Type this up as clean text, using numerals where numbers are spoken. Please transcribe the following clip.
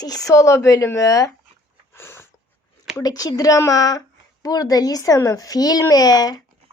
Solo bölümü. Buradaki drama. Burada Lisa'nın filmi.